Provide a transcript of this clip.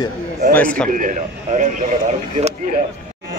الله يسخر.